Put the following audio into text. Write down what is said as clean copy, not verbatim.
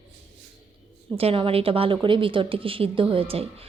যেন আমার এটা ভালো করে ভিতর থেকে সিদ্ধ হয়ে যায়।